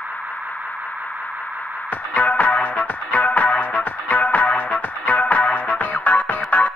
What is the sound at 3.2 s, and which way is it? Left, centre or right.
Music, left.